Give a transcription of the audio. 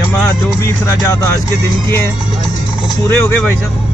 जमा जो भी अखराजात आज के दिन के हैं वो पूरे हो गए भाई साहब।